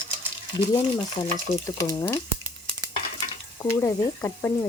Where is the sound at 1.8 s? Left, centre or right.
Centre.